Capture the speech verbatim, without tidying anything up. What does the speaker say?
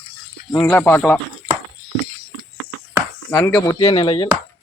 நீங்களே பார்க்கலாம். நன்கு முற்றிய நிலையில்.